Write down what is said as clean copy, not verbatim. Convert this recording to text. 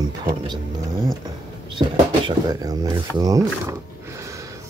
Importance in that. Just gonna chuck that down there for the moment.